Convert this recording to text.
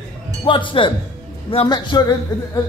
Watch them. Me I make sure.